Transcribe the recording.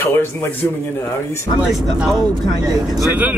Colors and like zooming in and out. I miss the old Kanye.